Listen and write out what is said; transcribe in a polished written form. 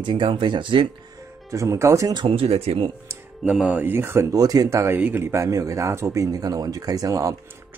金刚分享时间，这是我们高清重制的节目。那么已经很多天，大概有一个礼拜没有给大家做变形金刚的玩具开箱了啊。